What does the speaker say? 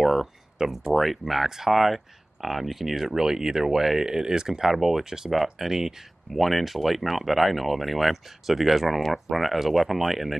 Or the Bright MaxHi. You can use it really either way. It is compatible with just about any 1-inch light mount that I know of anyway. So if you guys want to run it as a weapon light and then